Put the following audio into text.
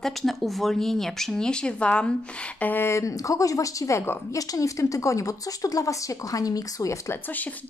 Ostateczne uwolnienie przyniesie Wam kogoś właściwego. Jeszcze nie w tym tygodniu, bo coś tu dla Was się, kochani, miksuje w tle. Coś się